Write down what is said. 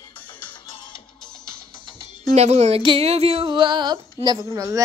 Never gonna give you up. Never gonna let.